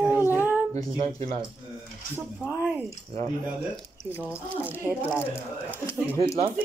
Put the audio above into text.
Lamb. This is 99. Surprise. Yeah. You know, I hate lamb. You hate lamb?